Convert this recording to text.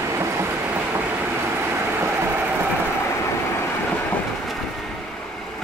(no speech)